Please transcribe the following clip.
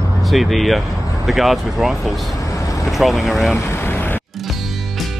See the guards with rifles patrolling around.